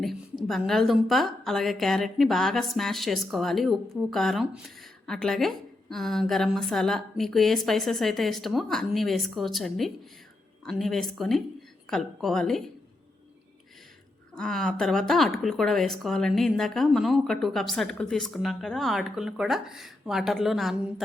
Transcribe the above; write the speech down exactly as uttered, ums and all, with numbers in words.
బంగాళదుంప అలాగే క్యారెట్ని బాగా స్మాష్ చేసుకోవాలి. ఉప్పు, కారం, అట్లాగే గరం మసాలా, మీకు ఏ స్పైసెస్ అయితే ఇష్టమో అన్నీ వేసుకోవచ్చండి. అన్నీ వేసుకొని కలుపుకోవాలి. తర్వాత అటుకులు కూడా వేసుకోవాలండి. ఇందాక మనం ఒక టూ కప్స్ అటుకులు తీసుకున్నాం కదా, ఆ అటుకులను కూడా వాటర్లో నానిన.